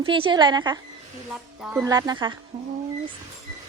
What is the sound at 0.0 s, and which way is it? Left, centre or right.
A woman's voice, centre.